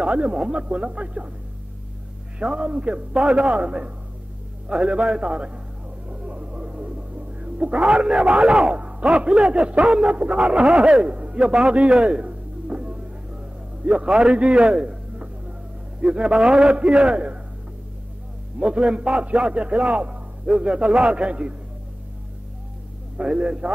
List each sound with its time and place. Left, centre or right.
0.0 s a man's voice: right
2.3 s a man's voice: right
6.0 s music: right
13.8 s a man's voice: centre
18.6 s a man's voice: right
23.1 s a man's voice: right